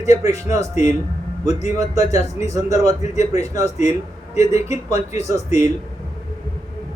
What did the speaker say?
जे प्रश्न असतील, बुद्धिमत्ता चाचणी संदर्भातील जे प्रश्न असतील, ते देखील 25 असतील.